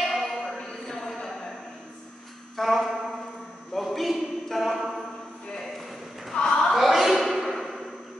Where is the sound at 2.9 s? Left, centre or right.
Left.